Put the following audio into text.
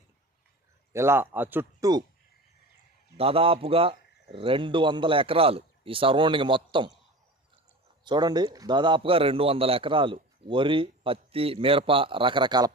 ఇలా ఆ చుట్టూ దాదాపుగా 200 ఎకరాలు ఈ సరౌండింగ్ మొత్తం చూడండి. దాదాపుగా 200 ఎకరాలు వరి, పత్తి, మిరప, రకరకాల.